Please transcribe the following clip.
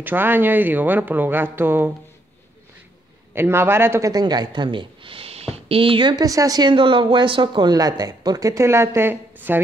Muchos años y digo, bueno, pues los gasto el más barato que tengáis también. Y yo empecé haciendo los huesos con látex, porque este látex se